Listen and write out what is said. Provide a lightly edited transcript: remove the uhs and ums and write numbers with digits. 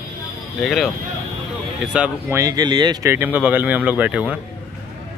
देख रहे हो, ये सब वहीं के लिए स्टेडियम के बगल में हम लोग बैठे हुए हैं।